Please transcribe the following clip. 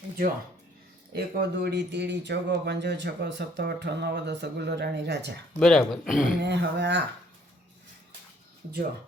જો, એકો દોડી તીડી ચોગો પંજો છકો સત્તો અઠો નવ દસ ગુલો રાણી રાજા. બરાબર. અને હવે આ જો.